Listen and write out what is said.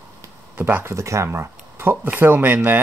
The back of the camera. Pop the film in there.